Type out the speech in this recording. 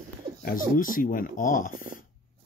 As Lucy went off.